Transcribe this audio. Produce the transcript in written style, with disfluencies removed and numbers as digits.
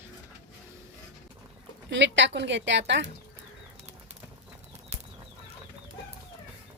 मीठ टाकून घेते आता.